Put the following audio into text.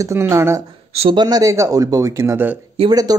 നിന്നാണ് സുബർണരേഖ ഉത്ഭവിക്കുന്നത്. ഇവിടെ.